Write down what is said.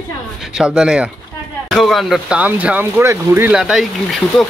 সাবধানে। দেখো কাণ্ড, তাম ঝাম করে ঘুড়ি লাটাই সুতো।